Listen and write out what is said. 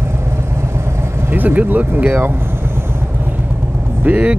She's a good looking gal. Big.